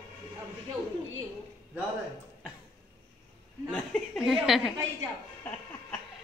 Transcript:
अब दिखे उधर की वो। जा रहा है। ना, ये कहीं जाओ।